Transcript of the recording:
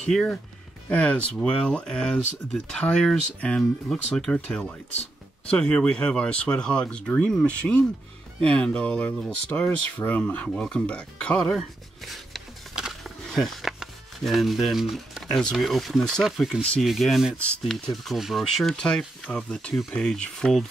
Here, as well as the tires, and it looks like our taillights. So here we have our Sweathogs Dream Machine and all our little stars from Welcome Back, Kotter. And then as we open this up, we can see again it's the typical brochure type of the two-page fold.